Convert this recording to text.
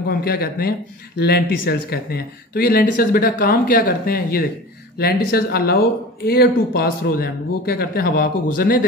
को हम क्या कहते हैं, लेंटिसेल्स कहते हैं। तो ये लेंटिसेल्स बेटा काम क्या करते हैं, ये देखें, lenticels allow air to pass through them, वो क्या करते हैं, हवा को गुजरने।